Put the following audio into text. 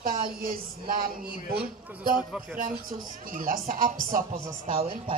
Jest z nami bulldog francuski, Lhasa Apso pozostałym.